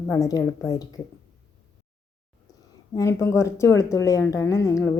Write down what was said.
വളരെ എളുപ്പമായിരിക്കും. ഞാനിപ്പം കുറച്ച് വെളുത്തുള്ളി കൊണ്ടാണ് നിങ്ങൾ.